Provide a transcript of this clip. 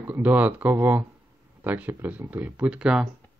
Dodatkowo tak się prezentuje płytka.